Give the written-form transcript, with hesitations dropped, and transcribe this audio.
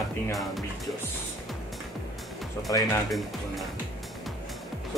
Ating videos. So try natin ito na. So